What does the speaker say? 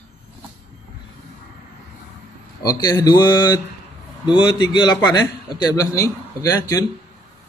Okey, 2 238 eh. Okey, belah sini. Okey, cun.